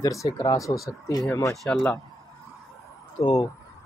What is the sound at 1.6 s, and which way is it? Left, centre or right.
Speech, centre.